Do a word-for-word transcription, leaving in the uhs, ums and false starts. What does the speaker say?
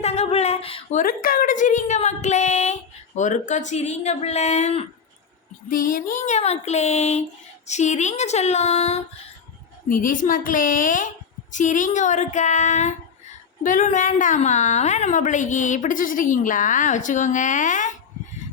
தங்க பிள்ளை, ஒருக்கா கூட சிரிங்க மக்களே, ஒருக்கா சிரிங்க பிள்ளை, சிரிங்க மக்களே, சிரிங்க சொல்லும். நிதிஷ் மக்களே, சிரிங்க ஒருக்கா. பெலூன் வேண்டாமா? வேணாமா பிள்ளைக்கு? பிடிச்சி வச்சுருக்கீங்களா? வச்சுக்கோங்க.